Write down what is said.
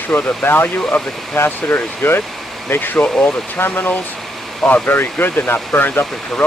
Sure the value of the capacitor is good. Make sure all the terminals are very good, they're not burned up and corroded.